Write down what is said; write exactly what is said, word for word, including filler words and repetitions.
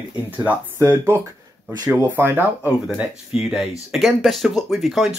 Into that third book. I'm sure we'll find out over the next few days. Again, best of luck with your coins.